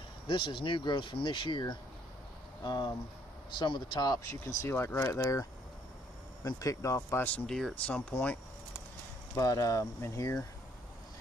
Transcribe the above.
This is new growth from this year. Some of the tops you can see like right there, been picked off by some deer at some point. But in here.